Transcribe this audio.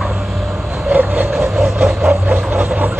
(no speech)